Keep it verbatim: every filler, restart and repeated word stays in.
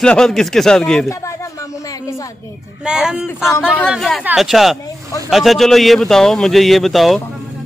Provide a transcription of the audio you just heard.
फैसलाबाद किसके साथ गए थे? मामू मैं के साथ गए थे। मैं पापा के साथ। अच्छा अच्छा, चलो ये बताओ मुझे, ये बताओ।